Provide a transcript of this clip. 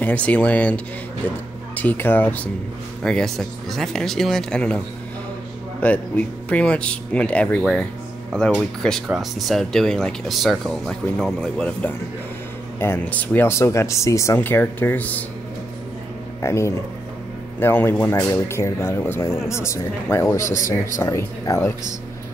Fantasyland, the teacups, and I guess that is that Fantasyland? I don't know. But we pretty much went everywhere, although we crisscrossed instead of doing like a circle like we normally would have done. And we also got to see some characters. I mean, the only one I really cared about it was my little sister, my older sister, sorry, Alex.